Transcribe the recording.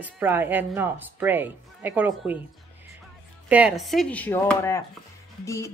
Spray, no, spray, eccolo qui, per 16 ore di